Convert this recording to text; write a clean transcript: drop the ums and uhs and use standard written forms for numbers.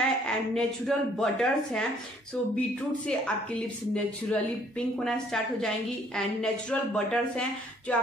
And natural butters हैं। सो beetroot से आपकी lips naturally pink होना स्टार्ट हो जाएंगी and natural butters हैं जो।